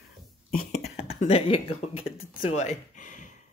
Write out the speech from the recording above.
Yeah, there you go. Get the toy.